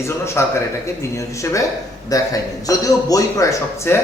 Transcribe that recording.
জন্য সরকার এটাকে বিনিয়োগ হিসেবে দেখায়নি। যদিও বই ক্রয় সবচেয়ে।